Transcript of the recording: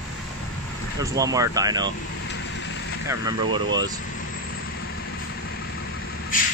There's one more dyno. Can't remember what it was.